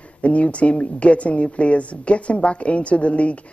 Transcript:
A new team, getting new players, getting back into the league.